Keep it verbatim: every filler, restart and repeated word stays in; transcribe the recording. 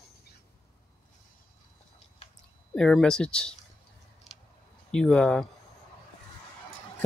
Error message. You uh,